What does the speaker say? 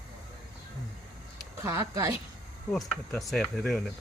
ขาไก่ โอ้แต่แซ่บเด้อเนี่ย